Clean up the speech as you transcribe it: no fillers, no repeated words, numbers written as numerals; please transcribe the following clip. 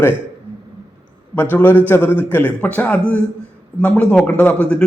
മറ്റുള്ളവർ ചെതറി നിൽക്കല്ലേ. പക്ഷെ അത് നമ്മൾ നോക്കേണ്ടത് അപ്പോൾ ഇതിന്റെ.